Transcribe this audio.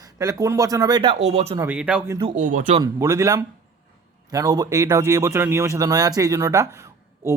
তাহলে কোন বচন হবে এটা? ও বচন হবে। এটাও কিন্তু ও বচন বলে দিলাম, কারণ এইটা হচ্ছে এ বচনের নিয়মের সাথে নয় আছে, এই জন্য ওটা ও।